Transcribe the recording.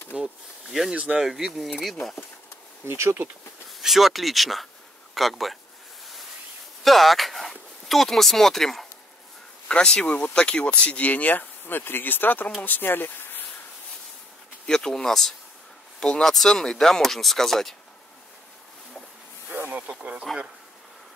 Ну, вот, я не знаю, видно, не видно. Ничего тут, все отлично, как бы. Так, тут мы смотрим красивые вот такие вот сиденья. Ну, это регистратор мы сняли. Это у нас полноценный, да, можно сказать? Да, но только размер.